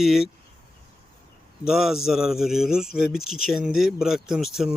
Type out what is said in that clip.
Daha az zarar veriyoruz ve bitki kendi bıraktığımız tırnağı.